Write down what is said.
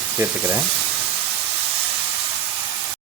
சேர்த்துக்கிறேன்.